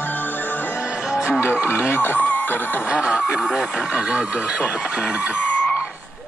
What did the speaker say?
لیگ کرد وینا امروز آغاز صحبت کرد.